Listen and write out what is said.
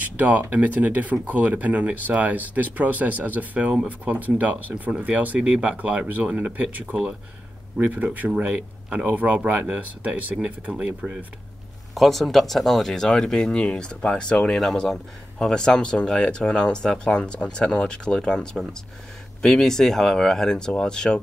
Dot emitting a different colour depending on its size. This process adds a film of quantum dots in front of the LCD backlight, resulting in a picture colour, reproduction rate and overall brightness that is significantly improved. Quantum dot technology is already being used by Sony and Amazon. However, Samsung are yet to announce their plans on technological advancements. The BBC, however, are heading towards.